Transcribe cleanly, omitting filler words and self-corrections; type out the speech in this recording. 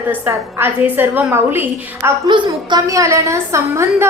असतात. आज हे सर्व माऊली अकलूज मुक्कामी आल्यानं संबंध.